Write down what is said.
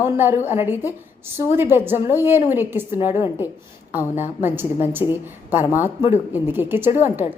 ఉన్నారు అని అడిగితే సూది బెజ్జంలో ఏనుగుని ఎక్కిస్తున్నాడు అంటే, అవునా, మంచిది మంచిది, పరమాత్ముడు ఎందుకు ఎక్కించడు అంటాడు.